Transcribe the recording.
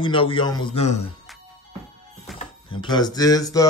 We know we almost done. And plus this stuff.